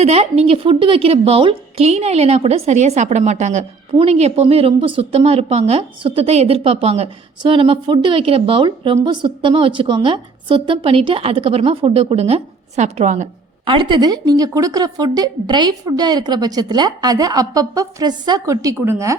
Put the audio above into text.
இதை நீங்கள் ஃபுட்டு வைக்கிற பவுல் க்ளீனாக இல்லைனா கூட சரியாக சாப்பிட மாட்டாங்க. பூனைங்க எப்போவுமே ரொம்ப சுத்தமாக இருப்பாங்க, சுத்தத்தை எதிர்பார்ப்பாங்க. ஸோ நம்ம ஃபுட்டு வைக்கிற பவுல் ரொம்ப சுத்தமாக வச்சுக்கோங்க. சுத்தம் பண்ணிவிட்டு அதுக்கப்புறமா ஃபுட்டை கொடுங்க, சாப்பிட்ருவாங்க. அடுத்தது நீங்கள் கொடுக்குற ஃபுட்டு ட்ரை ஃபுட்டாக இருக்கிற பட்சத்தில் அதை அப்பப்போ ஃப்ரெஷ்ஷாக கொட்டி கொடுங்க.